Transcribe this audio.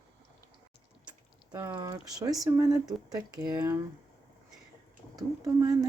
Так, щось у мене тут таке. Тут у мене.